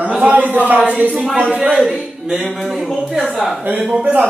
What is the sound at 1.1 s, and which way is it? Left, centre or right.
Speech, centre.